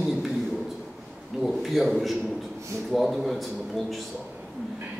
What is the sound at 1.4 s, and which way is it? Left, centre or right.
A man's voice, centre.